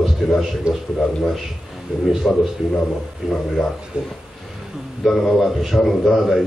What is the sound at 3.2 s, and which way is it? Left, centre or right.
Speech, centre.